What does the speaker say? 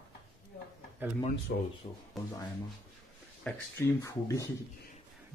Almonds also, because I am a extreme foodie.